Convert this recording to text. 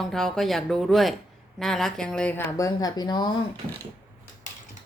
องเทาก็อยากดูด้วย น่ารักยังเลยค่ะ เบิ้งค่ะพี่น้อง